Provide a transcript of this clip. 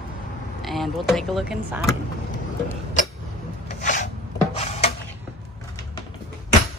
And we'll take a look inside.